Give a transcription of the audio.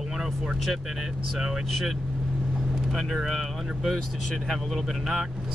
104 chip in it, so it should, under boost, it should have a little bit of knock.